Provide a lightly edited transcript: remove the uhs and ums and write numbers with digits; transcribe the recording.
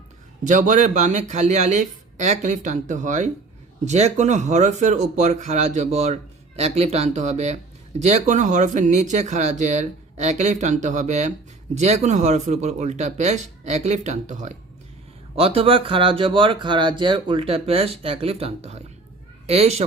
জবরের বামে খালি আলিফ এক আলিফ টানতে হয়। যে কোনো হরফের উপর খাড়া জবর এক আলিফ টানতে হবে। যে কোনো হরফের নিচে খাড়া জের এক আলিফ টানতে হবে। যে কোনো হরফের উপর উল্টা পেশ এক আলিফ টানতে হয়, অথবা খাড়া জবর, খাড়া জের, উল্টা পেশ এক আলিফ টানতে হয়। এই।